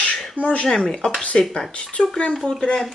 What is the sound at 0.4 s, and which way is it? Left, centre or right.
Speech, left.